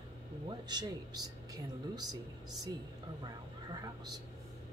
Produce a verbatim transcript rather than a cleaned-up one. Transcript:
What shapes can Lucy see around her house?